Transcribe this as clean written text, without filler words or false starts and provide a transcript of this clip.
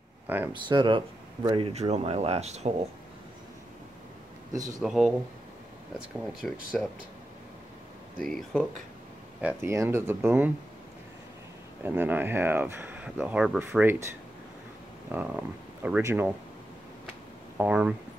I am set up, ready to drill my last hole. This is the hole that's going to accept the hook at the end of the boom, and then I have the Harbor Freight original arm.